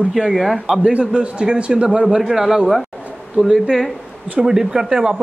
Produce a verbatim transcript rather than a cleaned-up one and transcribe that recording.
किया गया है। आप देख सकते हो चिकन इसके अंदर भर भर के डाला हुआ है। तो लेते हैं इसको भी डिप करते हैं वापस।